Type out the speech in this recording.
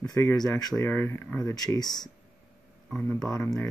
The figures actually are the chase on the bottom there.